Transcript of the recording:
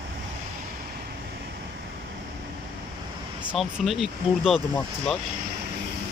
Samsun'a ilk burada adım attılar.